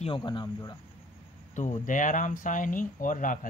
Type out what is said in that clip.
का नाम जुड़ा, तो दयाराम साहनी और राखल।